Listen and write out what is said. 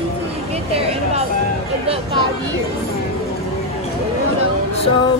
We get there in about a good 5 years. So.